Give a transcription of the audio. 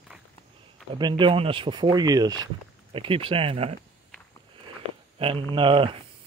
I've been doing this for 4 years. I keep saying that. And